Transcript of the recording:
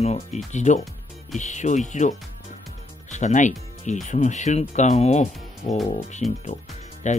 の一度、一生一度しかない、その瞬間をきちんと大